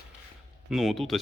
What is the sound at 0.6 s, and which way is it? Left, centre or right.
Speech, centre.